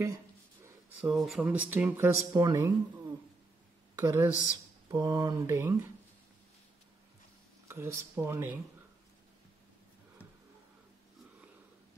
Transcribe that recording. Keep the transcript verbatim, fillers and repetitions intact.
Okay, so from the stream corresponding corresponding corresponding.